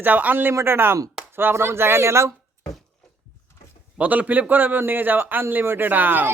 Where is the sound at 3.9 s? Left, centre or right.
Right.